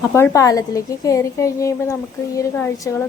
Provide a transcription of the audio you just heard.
അപ്പോൾ പാലത്തിലേക്ക് കയറി കഴിഞ്ഞ് കഴിയുമ്പോൾ നമുക്ക് ഈ ഒരു കാഴ്ചകൾ.